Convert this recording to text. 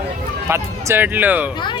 పచ్చళ్ళు.